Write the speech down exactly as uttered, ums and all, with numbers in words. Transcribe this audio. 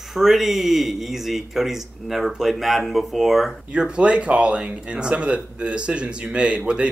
Pretty easy. Cody's never played Madden before. Your play calling and Uh-huh. some of the, the decisions you made, were they